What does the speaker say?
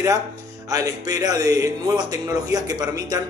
A la espera de nuevas tecnologías que permitan.